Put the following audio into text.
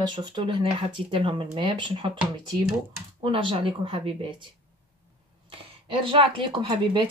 شفتوا لهنا حطيت لهم الماء باش نحطهم يطيبوا ونرجع لكم حبيباتي. رجعت لكم حبيباتي.